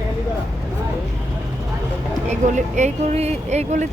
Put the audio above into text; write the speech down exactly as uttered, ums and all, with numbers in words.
এই গলি এই গলি এই গলি।